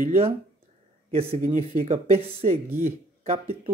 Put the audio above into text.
Que significa perseguir, capturar.